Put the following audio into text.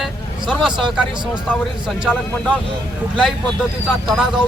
सर्व सहकारी संस्थावरील संचालक मंडळ कुठल्याही पद्धतीचा तडा जाऊ.